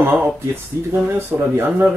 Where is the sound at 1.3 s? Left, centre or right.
Right.